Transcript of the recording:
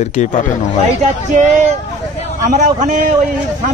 পাঠানো হয়। যাচ্ছে আমরা ওখানে ওই।